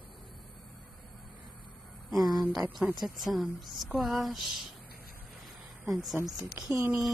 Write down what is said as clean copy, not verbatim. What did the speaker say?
And I planted some squash and some zucchini.